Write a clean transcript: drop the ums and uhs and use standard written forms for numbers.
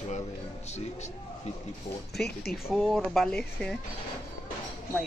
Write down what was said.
Valen 6.54. 54 vale ese. My.